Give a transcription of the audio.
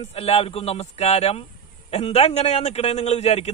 എല്ലാവർക്കും നമസ്കാരം. എന്താ ഇങ്ങനെ ഞാൻ നിൽക്കണേ നിങ്ങൾ വിചാരിക്കും.